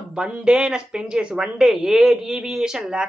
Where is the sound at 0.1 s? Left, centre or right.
Centre.